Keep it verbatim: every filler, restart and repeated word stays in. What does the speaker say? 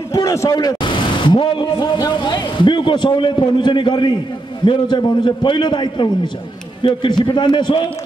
सम्पूर्ण सहुलियत, मल बिउको सहुलियत भन्नु चाहिँ गर्ने मेरो चाहिँ भन्नु चाहिँ पहिलो दायित्व हुनेछ। यो कृषि प्रधान देश हो।